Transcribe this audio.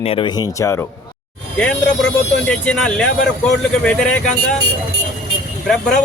నిర్వహించారు. కేంద్ర ప్రభుత్వం తెచ్చిన లేబర్ కోడ్లకు వ్యతిరేకంగా ఫిబ్రవరి.